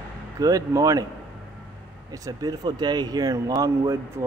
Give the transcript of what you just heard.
Good morning. It's a beautiful day here in Longwood,